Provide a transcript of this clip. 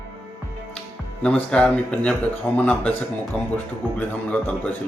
नमस्कार, मी पंजाब हवामान अभ्यासक, मुक्काम पोस्ट गुगळे, धामणगाव, तालुका.